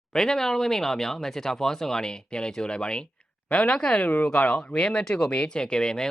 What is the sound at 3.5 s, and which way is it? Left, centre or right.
Speech, left.